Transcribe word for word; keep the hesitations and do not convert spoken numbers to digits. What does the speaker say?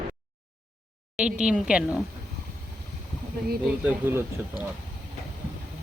এই ডিম কেন? বলতে ভুল হচ্ছে তোমার।